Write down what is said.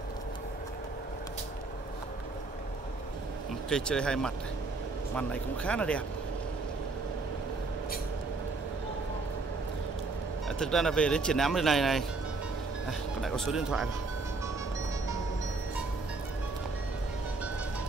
Cây chơi hai mặt, mặt này cũng khá là đẹp. Thực ra là về đến triển lãm này này, còn lại có số điện thoại rồi.